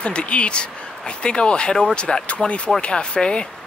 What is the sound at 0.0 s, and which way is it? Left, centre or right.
Speech, left.